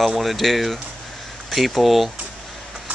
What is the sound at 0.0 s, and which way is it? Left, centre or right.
Speech, centre.